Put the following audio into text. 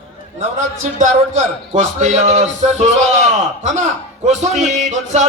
Navnath seat Darodkar. कुस्तीला सुरुवात. थांबा. कुस्ती. चालू.